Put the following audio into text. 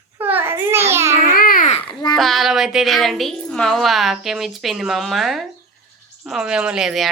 తాళం అయితే లేదండి. మా అవ్వ కేమో ఇచ్చిపోయింది మా అమ్మ. మా అవ్వ ఏమో లేదు.